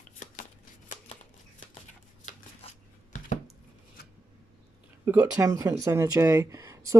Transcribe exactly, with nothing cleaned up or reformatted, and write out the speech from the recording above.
We've got Temperance energy. So